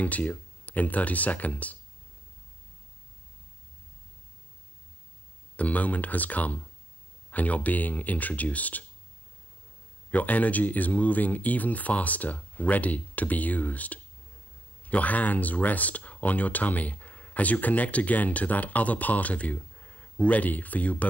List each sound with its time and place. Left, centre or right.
0.0 s speech: left
5.6 s speech: left
10.1 s speech: left